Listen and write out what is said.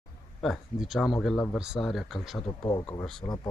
Beh, diciamo che l'avversario ha calciato poco verso la porta.